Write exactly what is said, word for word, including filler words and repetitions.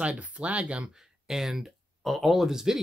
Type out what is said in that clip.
To flag him and all of his videos.